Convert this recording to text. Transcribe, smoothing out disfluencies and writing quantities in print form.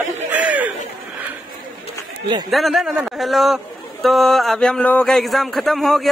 ले देना देना देना। हेलो, तो अभी हम लोगों का एग्जाम खत्म हो गया।